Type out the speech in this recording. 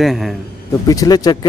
हैं। तो पिछले चक्के।